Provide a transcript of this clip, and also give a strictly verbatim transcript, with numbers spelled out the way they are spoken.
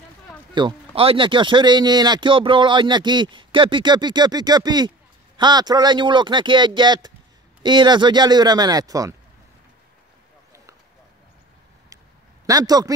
Jó. Adj neki a sörényének jobbról, adj neki. Köpi, köpi, köpi, köpi. Hátra lenyúlok neki egyet. Érezd, hogy előre menet van. Nem tudok.